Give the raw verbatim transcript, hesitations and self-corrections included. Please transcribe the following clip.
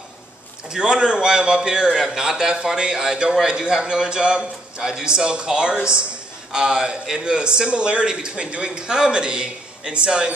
If you're wondering why I'm up here and I'm not that funny, I don't worry, I do have another job. I do sell cars. Uh, and the similarity between doing comedy and selling